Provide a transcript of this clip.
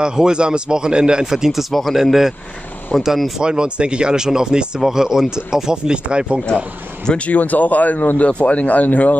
Erholsames Wochenende, ein verdientes Wochenende. Und dann freuen wir uns, denke ich, alle schon auf nächste Woche und auf hoffentlich 3 Punkte. Ja. Wünsche ich uns auch allen und vor allen Dingen allen Hörern.